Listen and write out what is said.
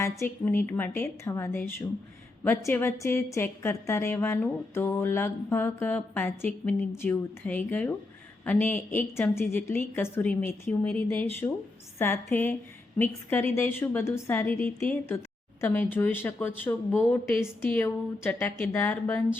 5એક minute માટે થવા દઈશું. વચ્ચે વચ્ચે ચેક કરતા રહેવાનું. તો લગભગ 5એક મિનિટ જેવું થઈ ગયું અને 1 ચમચી જેટલી કસૂરી મેથી ઉમેરી દઈશું, સાથે મિક્સ કરી દઈશું બધું સારી રીતે. તો તમે જોઈ શકો છો, બહુ ટેસ્ટી એવું ચટાકેદાર બનશે.